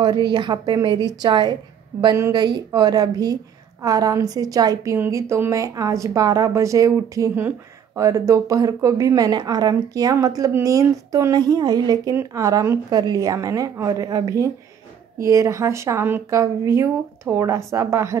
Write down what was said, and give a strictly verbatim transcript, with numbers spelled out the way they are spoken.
और यहाँ पे मेरी चाय बन गई और अभी आराम से चाय पीऊँगी। तो मैं आज बारह बजे उठी हूँ और दोपहर को भी मैंने आराम किया, मतलब नींद तो नहीं आई लेकिन आराम कर लिया मैंने। और अभी ये रहा शाम का व्यू, थोड़ा सा बाहर।